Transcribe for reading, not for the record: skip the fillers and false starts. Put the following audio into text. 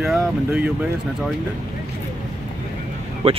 Job and do your best, and that's all you can do. What's